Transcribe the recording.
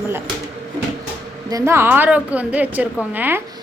இது வந்து ஆரோக்கு வந்து வச்சுருக்கோங்க.